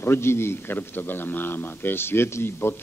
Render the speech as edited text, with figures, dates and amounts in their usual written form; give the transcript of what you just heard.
Rodinný krb to byla máma, to je světlý bod.